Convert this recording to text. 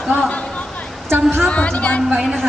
ก็ จำภาพปัจจุบันไว้นะคะ